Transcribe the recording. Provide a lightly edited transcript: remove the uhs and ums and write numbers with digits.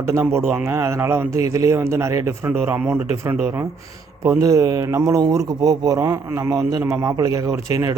மட்டும்தான் போடுவாங்க. அதனால் வந்து இதுலேயே வந்து நிறைய டிஃப்ரெண்ட் வரும், அமௌண்ட்டு டிஃப்ரெண்ட் வரும். இப்போ வந்து நம்மளும் ஊருக்கு போக போகிறோம். நம்ம வந்து நம்ம மாப்பிள்ளைக்காக ஒரு செயின்.